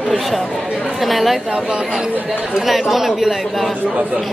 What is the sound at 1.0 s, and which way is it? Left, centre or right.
Speech, centre.